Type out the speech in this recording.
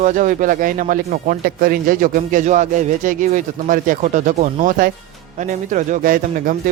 જાવ એ પહેલાં ગાયના માલિકનો કોન્ટેક્ટ કરીને જજો, કેમ કે જો આ ગાય વેચાઈ ગઈ હોય તો તમારે ત્યાં ખોટો ધક્કો ન થાય. અને મિત્રો, જો ગાય તમને ગમતી